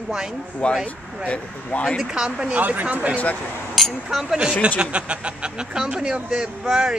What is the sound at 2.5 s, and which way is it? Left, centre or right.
Speech, right.